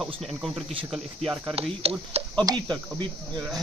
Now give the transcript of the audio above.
उसने एनकाउंटर की शक्ल इख्तियार कर गई और अभी तक अभी।